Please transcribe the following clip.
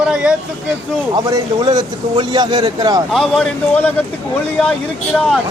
இயேசு கிறிஸ்து. அவரே இந்த உலகத்துக்கு ஒளியாக இருக்கிறார். அவர் இந்த உலகத்துக்கு ஒளியாய் இருக்கிறார்.